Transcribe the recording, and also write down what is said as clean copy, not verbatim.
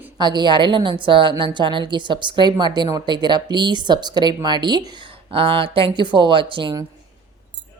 ಹಾಗೆ ಯಾರೆಲ್ಲ ನನ್ನ ಚಾನಲ್ಗೆ ಸಬ್ಸ್ಕ್ರೈಬ್ ಮಾಡದೆ ನೋಡ್ತಾ ಇದ್ದೀರಾ, ಪ್ಲೀಸ್ ಸಬ್ಸ್ಕ್ರೈಬ್ ಮಾಡಿ. Thank you for watching.